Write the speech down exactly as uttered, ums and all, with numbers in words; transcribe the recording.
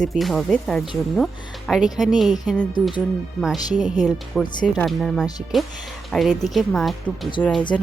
হবে তার জন্য। আর এখানে এখানে দুজন মাসি হেল্প করছে রান্নার মাসিকে। আর এদিকে মা একটু পুজোর আয়োজন।